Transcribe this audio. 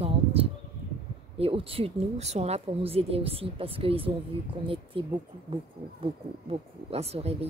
Et au-dessus de nous sont là pour nous aider aussi parce qu'ils ont vu qu'on était beaucoup, beaucoup, beaucoup, beaucoup à se réveiller.